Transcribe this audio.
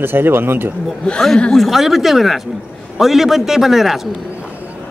शाहीले भन्नुहुन्थ्यो। अहिले पनि त्यही भनिरहेको छु, अहिले पनि त्यही बनाइरहेको छु।